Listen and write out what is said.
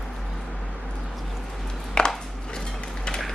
(no speech)